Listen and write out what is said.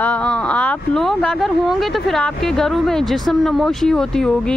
आप लोग अगर होंगे तो फिर आपके घरों में जिस्म नमोशी होती होगी।